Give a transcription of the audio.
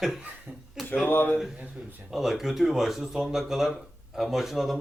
Şenol abi. Ne söyleyeceğim? Valla kötü bir maçtı. Son dakikalar maçın adamı.